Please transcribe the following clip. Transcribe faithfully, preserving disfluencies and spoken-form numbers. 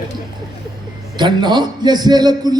கண்ணா என் சேலக்குள்ள.